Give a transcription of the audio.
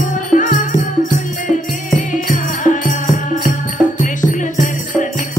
भोला गोकुल में आया। कृष्ण दर्शन।